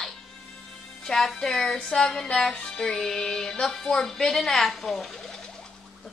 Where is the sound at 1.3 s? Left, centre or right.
Centre.